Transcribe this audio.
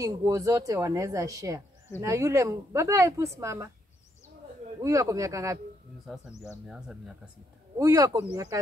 Nguo zote wanaweza share. Na yule baba, hebu simama. Huyu ako miaka ngapi? Huyu sasa ndio ameanza miaka 6. Huyu ako miaka.